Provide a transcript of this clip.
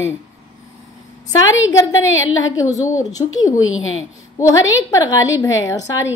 सारी गर्दनें अल्लाह के हुजूर झुकी हुई हैं, वो हर एक पर गालिब है और सारी।